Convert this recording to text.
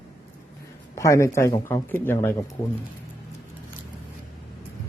ภายในใจของเขาคิดอย่างไรกับคุณ